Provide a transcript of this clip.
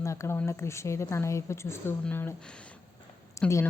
అక్కడ ఉన్న క్రిష్ అయితే తన వైపు చూస్తూ ఉన్నాడు. దీని.